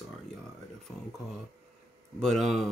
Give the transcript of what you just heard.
Sorry, y'all, I had a phone call. But